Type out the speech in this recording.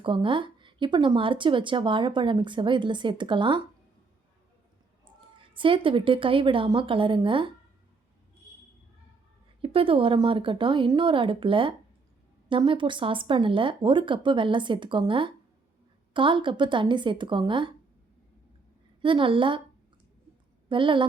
இப்போ நம்ம அரைச்சி வச்ச வாழைப்பழ மிக்ஸவை இதில் சேர்த்துக்கலாம். சேர்த்து விட்டு கைவிடாமல் கலருங்க. இப்போ இது ஓரமாக இருக்கட்டும். இன்னொரு அடுப்பில் நம்ம இப்போ ஒரு சாஸ்பேனில் 1 கப்பு வெல்லம் சேர்த்துக்கோங்க. 1/4 கப்பு தண்ணி சேர்த்துக்கோங்க. இது நல்லா வெல்லம்லாம்.